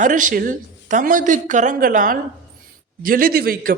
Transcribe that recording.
அரிசில் தமது கரங்களால் எழுதி வைக்க.